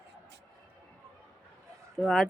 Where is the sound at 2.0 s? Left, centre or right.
Centre.